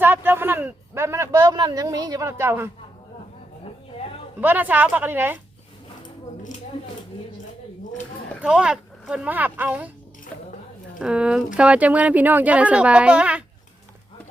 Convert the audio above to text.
ศัพท์เจ้ามันนั่นแบบมันเบอร์มันนั่นยังมีอยู่บ่เจ้าฮะ เบอร์น้าเช้าปกติไหน โทรหาเพิ่นมาหับเอา เออก็ว่าจะเมื่อนั้นพี่น้องเจ้าน่ะสบาย เบอร์ฮะ